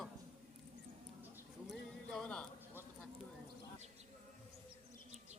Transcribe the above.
তুমি যাবে না, তোমার তো থাকতে হবে।